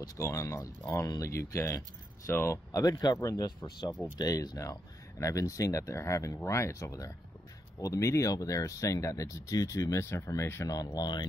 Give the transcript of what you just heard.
What's going on in the UK. So I've been covering this for several days now, and I've been seeing that they're having riots over there. Well, the media over there is saying that it's due to misinformation online.